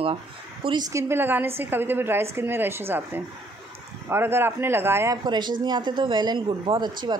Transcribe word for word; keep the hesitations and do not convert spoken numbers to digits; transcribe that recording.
होगा। पूरी स्किन पे लगाने से कभी कभी ड्राई स्किन में रैशेज़ आते हैं, और अगर आपने लगाया है आपको रैशेज़ नहीं आते तो well and good, बहुत अच्छी बात।